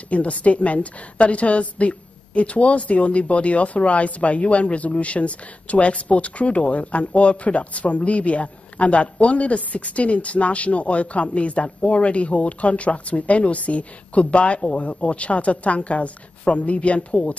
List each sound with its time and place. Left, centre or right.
0.1 s a woman's voice: left